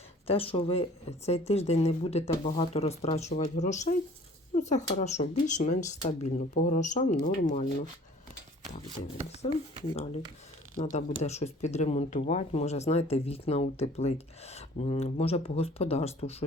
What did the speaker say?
Те, що ви цей тиждень не будете багато розтрачувати грошей, ну, це хорошо, більш-менш стабільно. По грошам нормально. Так, дивимося. Далі. Треба буде щось підремонтувати, може, знаєте, вікна утеплити, може, по господарству щось.